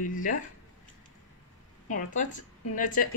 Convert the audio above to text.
لله وعطات النتائج.